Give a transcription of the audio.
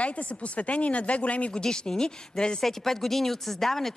Са посветени на две големи годишнини. 95 години от създаването.